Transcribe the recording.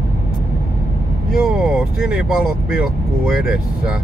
Joo, sinivalot vilkkuu edessä.